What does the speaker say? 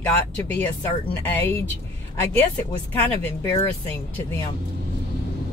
Got to be a certain age. I guess it was kind of embarrassing to them.